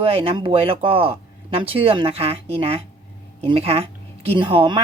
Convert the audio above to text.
ด้วยน้ำบวยแล้วก็น้ำเชื่อมนะคะ นี่นะ เห็นไหมคะกลิ่นหอมมาก